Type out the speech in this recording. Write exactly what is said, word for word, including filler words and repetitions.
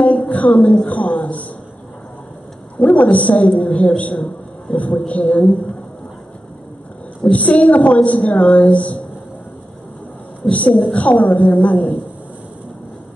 Make common cause. We want to save New Hampshire if we can. We've seen the whites of their eyes. We've seen the color of their money.